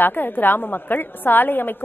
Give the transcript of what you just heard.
கிராம மக்கள் சாலை அமைக்கும்.